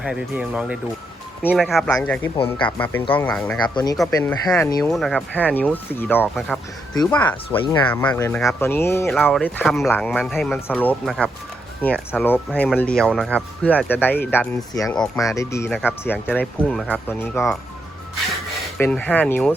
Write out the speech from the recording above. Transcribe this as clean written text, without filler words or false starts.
ให้พี่ๆน้องๆได้ดู นี่นะครับหลังจากที่ผมกลับมาเป็นกล้องหลังนะครับ ตัวนี้ก็เป็น 5 นิ้วนะครับ 5 นิ้ว 4 ดอกนะครับ ถือว่าสวยงามมากเลยนะครับ ตัวนี้เราได้ทำหลังมันให้มัน slope นะครับ เนี่ย slope ให้มันเรียวนะครับ เพื่อจะได้ดันเสียงออกมาได้ดีนะครับ เสียงจะได้พุ่งนะครับ ตัวนี้ก็ เป็น 5 นิ้ว